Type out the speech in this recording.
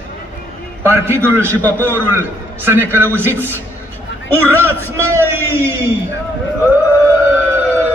Partidul și poporul să ne călăuziți! Urați, măi!